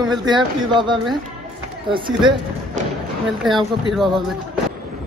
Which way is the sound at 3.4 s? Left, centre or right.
Centre.